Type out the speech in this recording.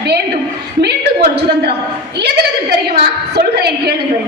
வேண்டும் மீண்டும் ஒரு சுதந்திரம். எதில் தெரியுமா? சொல்கிறேன் கேளுங்கள்.